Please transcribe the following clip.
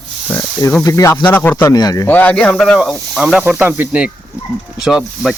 তা এরকম পিকনিক আপনারা করতা নি আগে? ও আগে আমরা করতাম পিকনিক, সব।